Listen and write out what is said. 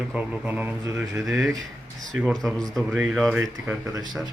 Kablo kanalımızı döşedik. Sigortamızı da buraya ilave ettik arkadaşlar.